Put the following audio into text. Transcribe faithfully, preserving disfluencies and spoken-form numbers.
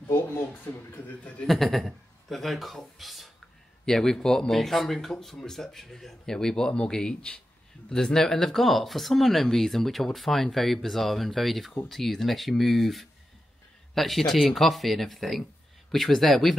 Bought mugs, didn't we? Because they, they didn't. There's no cups. Yeah, we've bought mugs. But you can bring cups from reception again. Yeah, we bought a mug each. But there's no, and they've got, for some unknown reason, which I would find very bizarre and very difficult to use unless you move. That's your tea and coffee and everything, which was there. We've